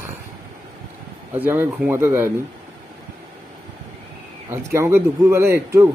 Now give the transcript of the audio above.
আজকে আমাকে ঘুমাতে দেয়নি, আজকে আমাকে দুপুরবেলা একটু।